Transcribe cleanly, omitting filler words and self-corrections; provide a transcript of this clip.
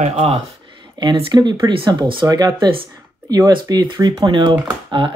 Off. And it's going to be pretty simple. So I got this USB 3.0